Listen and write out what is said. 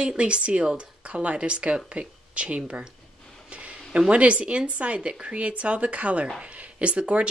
Completely sealed kaleidoscopic chamber. And what is inside that creates all the color is the gorgeous